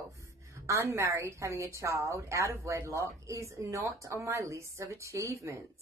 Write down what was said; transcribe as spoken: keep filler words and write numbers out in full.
Unmarried, having a child, out of wedlock is not on my list of achievements.